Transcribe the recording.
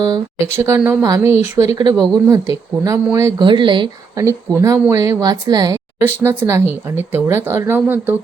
प्रेक्षकांनो, मामी ईश्वरीकडे बघून म्हणते, कुणामुळे घडलंय आणि कुणामुळे वाचलाय प्रश्नच नाही. आणि तेवढ्यात अर्णव म्हणतो.